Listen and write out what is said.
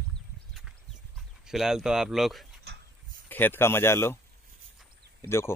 फिलहाल तो आप लोग खेत का मज़ा लो। देखो।